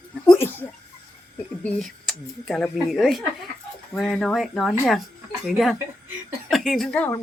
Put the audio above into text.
อุ้ยไอ้เหี้ย ไอ้บีการะบีเอ้ย แม่น้อยนอนยังถึงยัง ไอ้หน้ามัน